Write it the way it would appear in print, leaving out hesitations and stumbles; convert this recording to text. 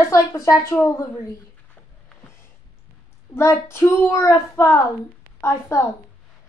Just like the Statue of Liberty. The Tour Eiffel.